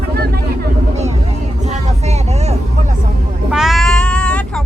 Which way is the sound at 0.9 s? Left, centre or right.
Right.